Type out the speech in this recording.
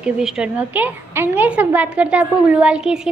QB store में। Okay and guys अब बात करते हैं आपको ग्लूवाल की स्किन।